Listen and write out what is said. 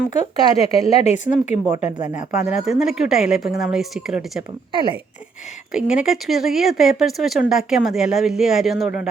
നമുക്ക് കാര്യമൊക്കെ എല്ലാ ഡേയ്സും നമുക്ക് ഇമ്പോർട്ടൻറ്റ് തന്നെ. അപ്പോൾ അതിനകത്ത് നല്ല ക്യൂട്ടായില്ലേ ഇപ്പം നമ്മൾ ഈ സ്റ്റിക്കർ ഒട്ടിച്ചപ്പം അല്ലേ. അപ്പോൾ ഇങ്ങനെയൊക്കെ ചെറിയ പേപ്പേഴ്സ് വെച്ച് ഉണ്ടാക്കിയാൽ മതി, അല്ലാതെ വലിയ കാര്യമൊന്നും ഇവിടെ.